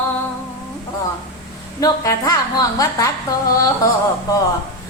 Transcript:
นกกระทาห้องว่าตักโตก็